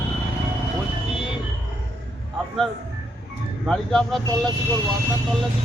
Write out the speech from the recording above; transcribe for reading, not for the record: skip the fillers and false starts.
বলছি আপনার গাড়িটা আমরা তল্লাশি করবো, আপনার তল্লাশি।